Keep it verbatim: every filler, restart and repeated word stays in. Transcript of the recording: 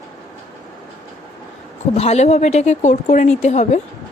খুব ভালোভাবে এটাকে কোট করে নিতে হবে।